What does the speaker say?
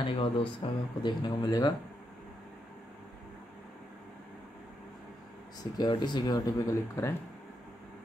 आने के बाद दोस्तों आपको देखने को मिलेगा सिक्योरिटी, सिक्योरिटी पे क्लिक करें।